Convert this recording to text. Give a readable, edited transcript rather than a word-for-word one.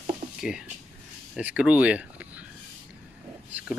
Okey. Saya screw ya. Screw.